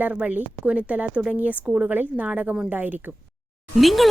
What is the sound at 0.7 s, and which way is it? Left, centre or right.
Speech, right.